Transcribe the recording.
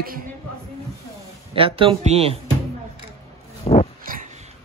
É a tampinha.